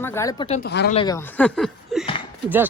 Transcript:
ಗಾಳಿಪಟ ಅಂತೂ ಹಾರಲಾಗ್ಯದ ಜಸ್ಟ್.